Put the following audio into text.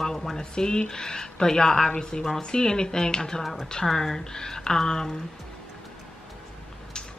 All would want to see, but y'all obviously won't see anything until I return.